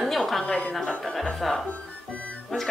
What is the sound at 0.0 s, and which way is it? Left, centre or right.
Music, centre.